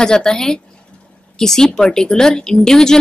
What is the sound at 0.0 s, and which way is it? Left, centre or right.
A woman's voice, centre.